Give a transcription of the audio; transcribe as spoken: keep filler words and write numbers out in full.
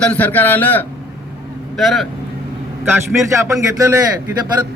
सरकार आलं तर काश्मीर जे आपण घेतलेलं आहे, तिथे परत.